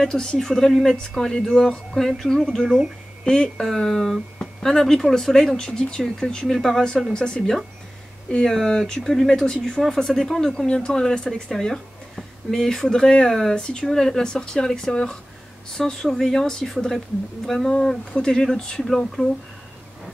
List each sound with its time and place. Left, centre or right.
0.0 s speech: centre
8.3 s speech: centre
10.0 s speech: centre